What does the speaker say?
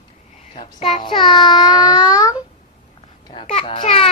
กับ กับสอง กับ กับ สา สา